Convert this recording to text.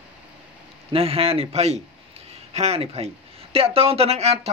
ណាហានិភ័យ ហានិភ័យតាក់ទងទៅនឹងអត្ថ។